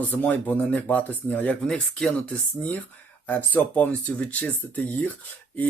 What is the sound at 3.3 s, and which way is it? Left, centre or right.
Speech, left.